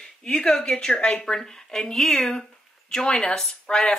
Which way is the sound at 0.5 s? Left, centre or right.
Centre.